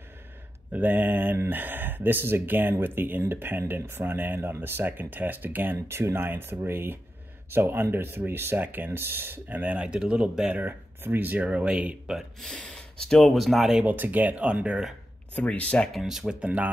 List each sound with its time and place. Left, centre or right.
0.7 s speech: right
10.6 s speech: right
12.2 s speech: centre
13.8 s speech: right
15.3 s speech: centre
15.9 s speech: centre